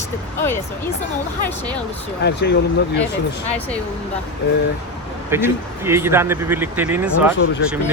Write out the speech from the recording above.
Öyle söyleyeyim. İnsanoğlu her şeye alışıyor. Her şey yolunda diyorsunuz. Evet, her şey yolunda. Peki iyi giden de bir birlikteliğiniz Onu var. soracaktım. Şimdi.